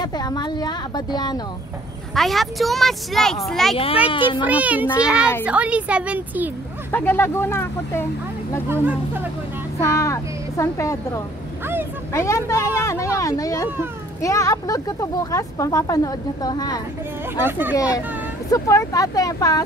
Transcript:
Ate Amalia Abadiano. I have too much likes, Oo, like 33 ayan, mga and she has Pinay. only 17. Taga Laguna ako, te. Laguna. Sa Laguna? Sa San Pedro. Ay, San Ayan, te, ayan, ayan, ayan. I-upload ko to bukas. Papapanood nyo to, ha? Ah, sige. Support, ate, pa.